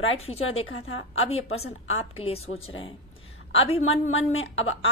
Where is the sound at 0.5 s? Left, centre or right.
Left.